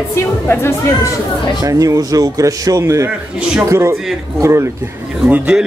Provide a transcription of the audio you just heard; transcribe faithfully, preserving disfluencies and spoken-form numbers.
Пойдем следующий. Они уже укрощенные Эх, еще кро- кролики. Неделю.